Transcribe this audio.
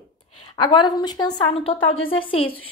Agora, vamos pensar no total de exercícios.